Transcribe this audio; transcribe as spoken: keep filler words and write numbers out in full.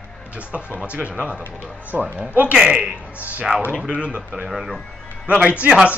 じゃあスタッフは間違いじゃなかったってことだ。そうだね。オッケー。じゃあ俺に触れるんだったらやられろ。なんかいちい走